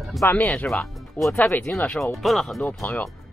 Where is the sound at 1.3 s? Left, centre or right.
Left.